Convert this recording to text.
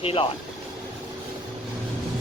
ที่หลอด